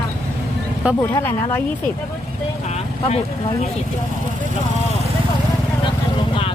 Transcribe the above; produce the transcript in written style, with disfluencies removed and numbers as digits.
ปลาบูเท่าไหร่นะ120ปลาบู120 แล้วก็ เครื่องปรุงลงมา